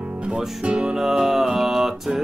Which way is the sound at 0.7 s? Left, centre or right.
Right.